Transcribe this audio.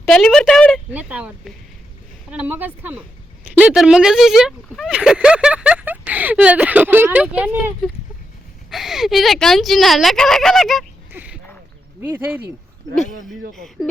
તાલી મારતા આવડે? નેતા આવડતી, કારણ મગજ ખામાં. લે, તાર મગજ છે. લે તાર. આને કે ને. એ તો કંચના લકા લકા લકા. બી થઈ રહ્યું.